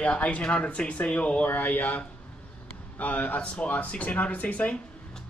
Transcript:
1800cc or a small 1600cc.